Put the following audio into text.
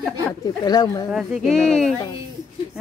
Ati pa lang, Ah, sige.